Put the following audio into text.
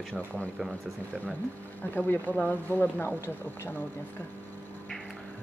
Väčšinou komunikujeme len cez internet. Aká bude podľa vás volebná účasť občanov dneska?